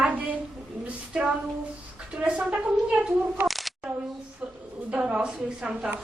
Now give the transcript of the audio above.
Strojów, które są taką miniaturką strojów dorosłych. Są to